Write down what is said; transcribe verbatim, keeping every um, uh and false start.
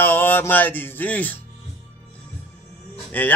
Almighty Jesus. And